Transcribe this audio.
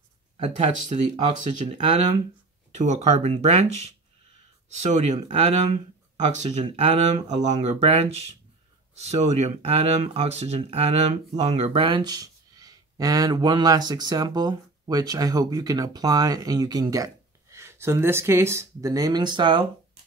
attached to the oxygen atom to a carbon branch, sodium atom, oxygen atom, a longer branch, sodium atom, oxygen atom, longer branch. And one last example, which I hope you can apply and you can get. So in this case, the naming style.